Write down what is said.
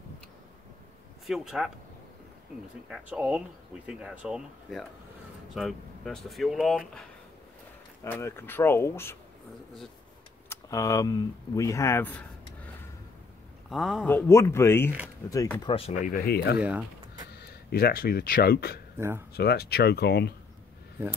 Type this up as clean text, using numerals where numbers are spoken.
Fuel tap. We think that's on. We think that's on. Yeah. So that's the fuel on. And the controls. We have what would be the decompressor lever here. Yeah. Is actually the choke. Yeah. So that's choke on. Yeah.